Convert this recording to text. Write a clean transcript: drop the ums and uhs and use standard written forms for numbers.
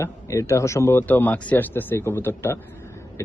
এটা সম্ভবত মাক্সি আসতেছে এই কবুতরটা।